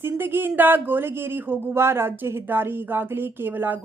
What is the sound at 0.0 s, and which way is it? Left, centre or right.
A woman's voice, right.